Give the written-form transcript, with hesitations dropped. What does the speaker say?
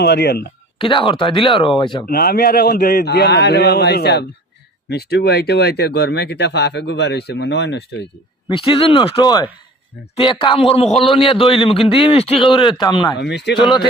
পারি আর না। কিতা করতা দিলে আর ভাই সাহেব? না, আমি আর এখন দিয়া না, আরে ভাই সাহেব, মিষ্টি বুয়াইতে বুয়াইতে গরমে কিতা ফাফে গুবার হইছে, মনে হয় নষ্ট হইছে। মিষ্টি যদি নষ্ট হয়, তে এক কাম করমু, কলনিয়া দইলিমু, কিন্তু ই মিষ্টি কেউরে দিতাম নায়। মিষ্টি। চলো।